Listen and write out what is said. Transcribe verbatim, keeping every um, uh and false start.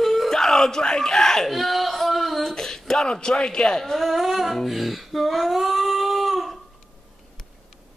Donald, drink it! Donald, drink it!